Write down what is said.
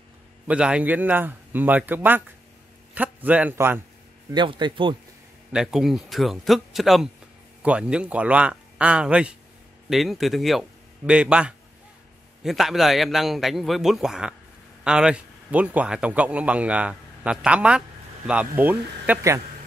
Bây giờ anh Nguyễn mời các bác thắt dây an toàn, đeo tai phone để cùng thưởng thức chất âm của những quả loa Array đến từ thương hiệu B3. Hiện tại bây giờ em đang đánh với 4 quả Array, 4 quả tổng cộng nó bằng là 8 bát và 4 tép kèn.